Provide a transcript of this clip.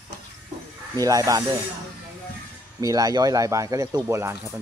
มีลายบานด้วย มีลายย้อยลายบานก็เรียกตู้โบราณครับ